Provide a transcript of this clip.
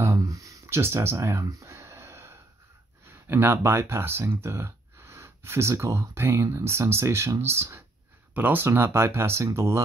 Just as I am. And not bypassing the physical pain and sensations, but also not bypassing the love.